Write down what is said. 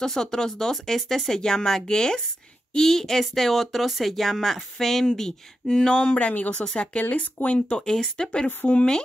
Estos otros dos, este se llama Guess y este otro se llama Fendi. No, hombre, amigos, o sea, ¿qué les cuento? Este perfume.